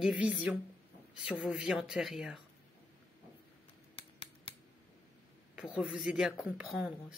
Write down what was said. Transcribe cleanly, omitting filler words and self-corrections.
Des visions sur vos vies antérieures pour vous aider à comprendre.